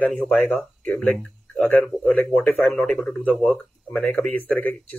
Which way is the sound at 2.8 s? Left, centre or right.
Left.